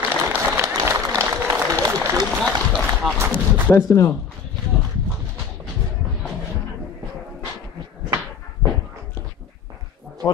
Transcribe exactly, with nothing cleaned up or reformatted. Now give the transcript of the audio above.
Best to know.